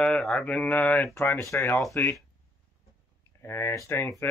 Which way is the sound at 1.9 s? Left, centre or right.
Left.